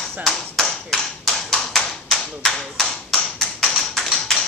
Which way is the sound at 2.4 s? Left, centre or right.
Centre.